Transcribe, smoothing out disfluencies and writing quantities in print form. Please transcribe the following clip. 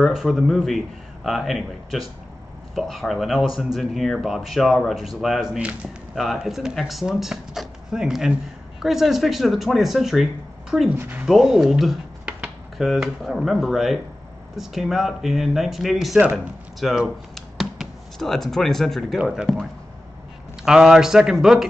For the movie. Anyway, just Harlan Ellison's in here, Bob Shaw, Roger Zelazny. It's an excellent thing. And great science fiction of the 20th century, pretty bold, because if I remember right, this came out in 1987. So still had some 20th century to go at that point. Our second book